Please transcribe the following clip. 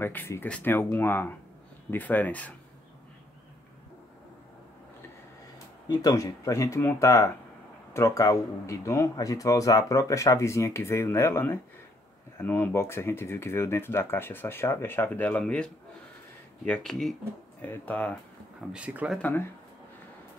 É que fica, se tem alguma diferença. Então, gente, pra gente montar, trocar o guidão, a gente vai usar a própria chavezinha que veio nela, né? No unboxing a gente viu que veio dentro da caixa essa chave, a chave dela mesmo. E aqui tá a bicicleta, né?